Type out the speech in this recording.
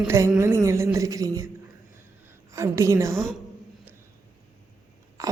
டைமில் நீங்கள் எழுந்திருக்கிறீங்க அப்படின்னா.